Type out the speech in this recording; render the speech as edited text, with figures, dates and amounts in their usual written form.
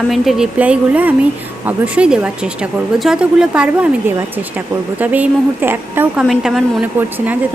কমেন্টের রিপ্লাইগুলো আমি অবশ্যই দেওয়ার চেষ্টা করব, যতগুলো পারবো আমি দেওয়ার চেষ্টা করব। তবে এই মুহূর্তে একটাও কমেন্ট আমার মনে পড়ছে না যে।